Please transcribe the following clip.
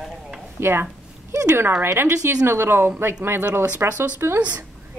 Yeah, he's doing all right. I'm just using a little, like my little espresso spoons.